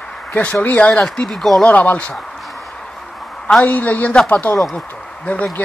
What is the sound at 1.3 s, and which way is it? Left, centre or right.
Speech, centre.